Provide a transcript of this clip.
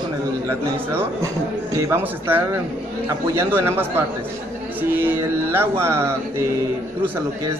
Con el administrador, vamos a estar apoyando en ambas partes. Si el agua cruza lo que es